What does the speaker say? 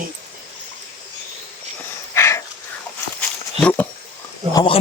Bro, hawakan.